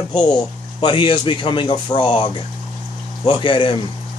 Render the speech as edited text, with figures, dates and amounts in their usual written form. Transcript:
Tadpole, but he is becoming a frog. Look at him.